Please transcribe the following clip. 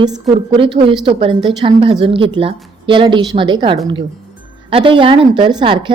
कुरकुरीत होईस तोपर्यंत छान भाजून घेतला. याला डिशमध्ये काढून घेऊ. आता यानंतर सारख्या